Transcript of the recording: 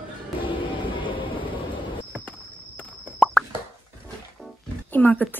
今くっつ